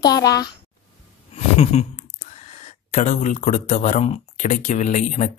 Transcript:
தர. கடவுள் கொடுத்த வரம் கிடைக்கவில்லை எனக்கு.